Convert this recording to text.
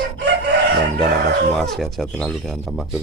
Mudah-mudahan Anda semua sehat-sehat selalu dan tambah.